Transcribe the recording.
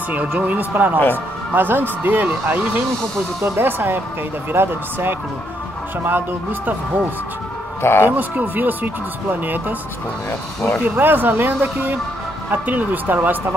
Sim, é o John Williams para nós. Mas antes dele, aí vem um compositor dessa época aí, da virada de século, chamado Gustav Holst. Tá. Temos que ouvir a Suíte dos Planetas, Os Planetas, porque reza a lenda que a trilha do Star Wars estava